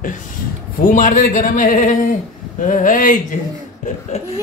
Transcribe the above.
फू मार दे, गरम है।